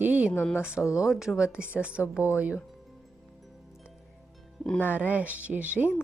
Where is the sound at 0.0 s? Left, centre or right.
Right.